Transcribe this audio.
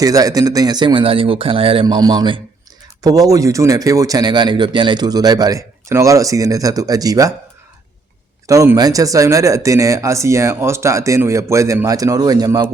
ခြေစိုက်အသင်းတစ်သင်းရဲ့စိတ်ဝင်စားခြင်းကိုခံလာရတဲ့မောင်မောင်လွင်။ Football ကို YouTube နဲ့ Facebook Channel ကနေပြီးတော့ပြန်လည်ကြိုဆိုလိုက်ပါတယ်ကျွန်တော်ကတော့အစီအစဉ်တင်ဆက်သူအကြည့်ပါ။ကျွန်တော်တို့ Manchester United အသင်းနဲ့ ASEAN All Star အသင်းတို့ရဲ့ပွဲစဉ်မှာကျွန်တော်တို့ရဲ့မြန်မာ